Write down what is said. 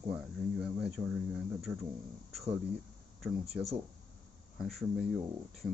馆人员、外交人员的这种撤离，这种节奏还是没有停。